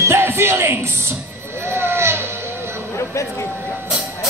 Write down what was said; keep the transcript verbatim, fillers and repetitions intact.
Their Feelings!